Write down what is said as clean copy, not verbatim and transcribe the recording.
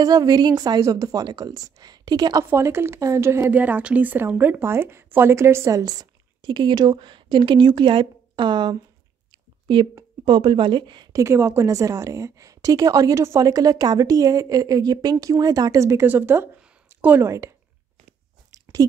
Is a varying size of the follicles, ठीक है। अब फॉलिकल जो है they are actually surrounded by follicular cells, ठीक है। ये जो जिनके न्यूक्लियाई ये पर्पल वाले, ठीक है, वो आपको नज़र आ रहे हैं, ठीक है। और ये जो फॉलिकुलर कैविटी है ये पिंक क्यों है? That is because of the colloid, ठीक।